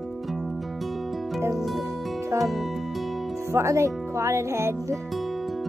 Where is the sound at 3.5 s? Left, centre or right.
Right.